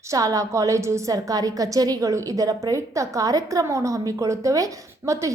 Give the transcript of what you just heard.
ಶಾಲಾ, ಕಾಲೇಜು, ಸರ್ಕಾರಿ ಕಚೇರಿಗಳು ಇದರ ಪ್ರಯುಕ್ತ ಕಾರ್ಯಕ್ರಮವನ್ನು ಹಮ್ಮಿಕೊಳ್ಳುತ್ತವೆ ಮತ್ತು.